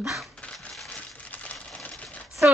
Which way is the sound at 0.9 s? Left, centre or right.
Left.